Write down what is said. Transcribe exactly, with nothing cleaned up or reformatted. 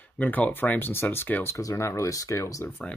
I'm gonna call it frames instead of scales because they're not really scales, they're frames.